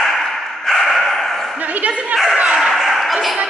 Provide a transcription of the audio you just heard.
No, he doesn't have to line up. Okay.